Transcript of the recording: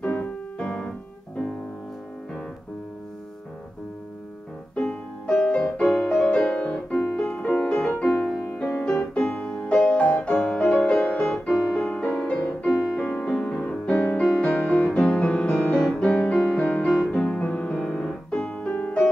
(no speech)